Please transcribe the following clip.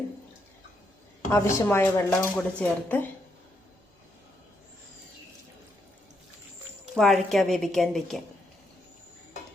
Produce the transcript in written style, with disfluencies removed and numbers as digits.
ആവശ്യമായ വെള്ളവും കൂടെ ചേർത്ത് വാഴയ്ക്ക വേവിക്കാൻ വയ്ക്കാം.